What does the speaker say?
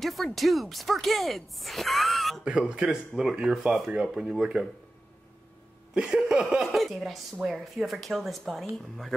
Different tubes for kids. Look at his little ear flapping up when you look at him. David, I swear, if you ever kill this bunny. I'm not